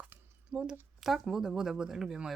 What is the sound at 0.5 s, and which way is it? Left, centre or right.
Speech, centre.